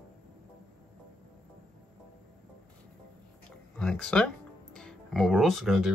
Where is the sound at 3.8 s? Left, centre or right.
Centre.